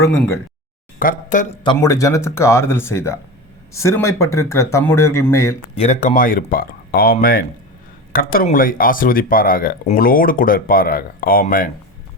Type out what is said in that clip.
முழங்குங்கள். கர்த்தர் தம்முடைய ஜனத்துக்கு ஆறுதல் செய்தார். சிறுமைப்பட்டிருக்கிற தம்முடையவர்கள் மேல் இரக்கமாயிருப்பார். ஆமென். கர்த்தர் உங்களை ஆசீர்வதிப்பாராக, உங்களோடு கூட இருப்பாராக. ஆமென்.